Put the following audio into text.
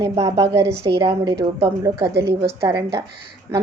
బాబాగారి శ్రీరాముడి రూపంలో కదిలి వస్తారంట.